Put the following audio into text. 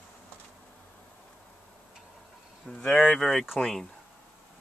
Very, very clean.